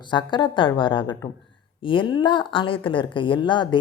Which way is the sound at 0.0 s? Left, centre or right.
Centre.